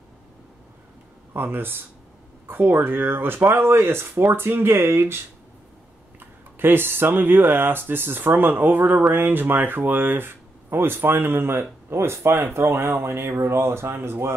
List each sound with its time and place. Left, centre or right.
1.3 s speech: right